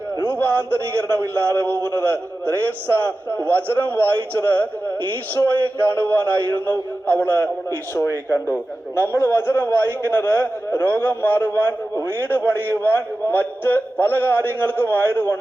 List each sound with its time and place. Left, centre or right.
0.2 s a sound: left
1.0 s a man's voice: left
2.9 s a man's voice: left
5.4 s speech: left
6.0 s a man's voice: left
9.0 s a man's voice: left